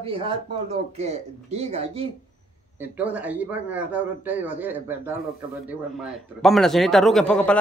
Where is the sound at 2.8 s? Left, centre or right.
Centre.